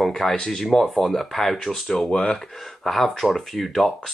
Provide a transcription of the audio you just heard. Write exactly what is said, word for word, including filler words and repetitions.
Cases. You might find that a pouch will still work. I have tried a few docks.